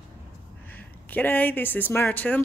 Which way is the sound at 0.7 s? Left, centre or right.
Left.